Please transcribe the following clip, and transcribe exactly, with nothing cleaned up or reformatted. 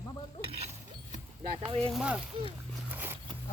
มาเบิ่งดู ด่าเจ้าเองบ่